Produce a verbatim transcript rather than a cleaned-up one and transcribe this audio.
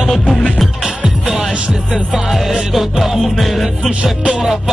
Публика. Знаеш, не се знае редот, табу неред, слушај втора.